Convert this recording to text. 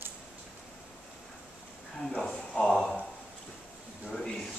Kind of dirty.